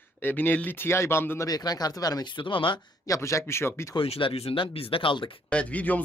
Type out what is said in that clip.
1050 Ti bandında bir ekran kartı vermek istiyordum ama yapacak bir şey yok. Bitcoin'ciler yüzünden biz de kaldık. Evet, videomuz